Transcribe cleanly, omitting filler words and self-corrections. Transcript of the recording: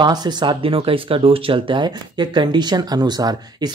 5 से 7 दिनों का इसका डोज चलता है, या कंडीशन अनुसार।